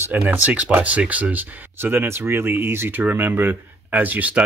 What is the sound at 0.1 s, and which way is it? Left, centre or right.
Speech, right.